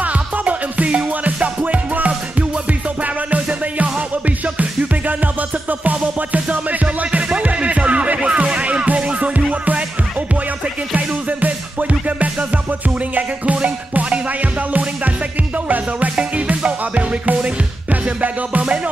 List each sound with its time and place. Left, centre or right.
0.0 s music: right
1.6 s music: right
4.6 s music: right
11.0 s music: right
16.3 s music: right